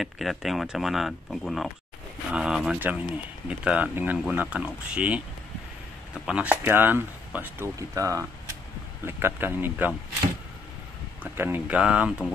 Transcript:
Kita tengok macam mana pengguna oksi. Macam ini, kita dengan gunakan oksi, kita panaskan, lepas tu kita lekatkan ini gam. Lekatkan ini gam, tunggu.